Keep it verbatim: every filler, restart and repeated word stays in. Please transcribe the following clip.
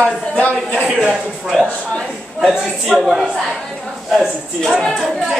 Now, now you're acting French. That's just T M I. That's just T M I.